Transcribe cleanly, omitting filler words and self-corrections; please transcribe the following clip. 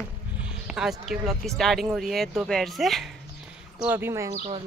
आज के ब्लॉग की स्टार्टिंग हो रही है दोपहर से। तो अभी मयंक और